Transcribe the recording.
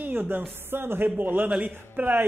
Dançando, rebolando ali pra